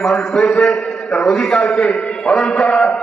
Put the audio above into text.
মানুষ পেয়েছে, তার অধিকারকে হরণ করা।